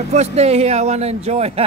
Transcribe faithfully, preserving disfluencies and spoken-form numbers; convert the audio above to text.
First day here, I wanna enjoy.